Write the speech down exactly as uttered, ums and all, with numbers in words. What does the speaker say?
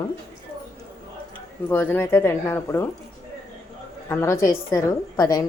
భోజనం అయితే తింటున్నాను ఇప్పుడు. అందరూ చేస్తారు. పదైంది.